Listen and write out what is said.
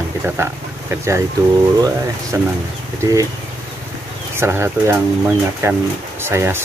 Kita tak kerja itu, wah, senang. Jadi salah satu yang mengingatkan saya.